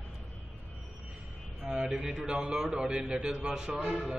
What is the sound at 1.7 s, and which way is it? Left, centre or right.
A man's voice, centre.